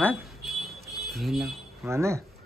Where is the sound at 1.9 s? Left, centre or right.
Centre.